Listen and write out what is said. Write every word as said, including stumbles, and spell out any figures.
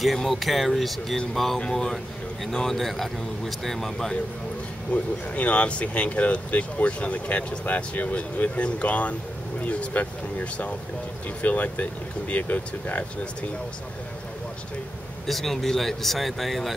Getting more carries, getting ball more, and knowing that I can withstand my body. You know, obviously Hank had a big portion of the catches last year. With, with him gone, what do you expect from yourself? And do you feel like that you can be a go-to guy for this team? It's gonna be like the same thing like.